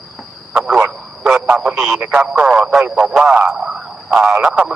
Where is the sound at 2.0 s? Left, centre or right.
Centre.